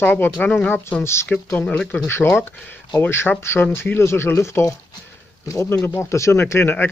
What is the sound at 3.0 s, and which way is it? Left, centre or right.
Speech, left.